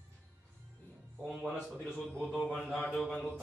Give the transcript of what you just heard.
ओम वनस्पति रसोद्भूतो गंधाढ्यो गंधोत्तम।